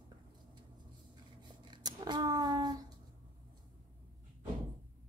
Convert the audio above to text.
Oh.